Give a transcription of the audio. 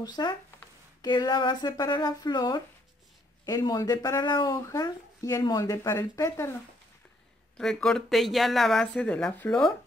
Usar, que es la base para la flor, el molde para la hoja y el molde para el pétalo. Recorté ya la base de la flor.